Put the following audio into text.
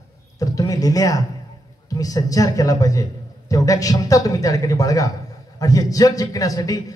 तर तुम्ही लिहिल्या, तुम्ही संचार केला पाहिजे, तेवढ्या क्षमता तुम्ही त्या ठिकाणी बाळगा. आणि हे जग जिंकण्यासाठी.